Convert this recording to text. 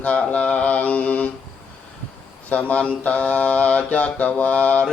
Samantā cakkavāḷesu